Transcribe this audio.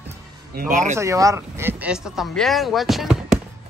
Nos vamos a llevar esta también, guachen.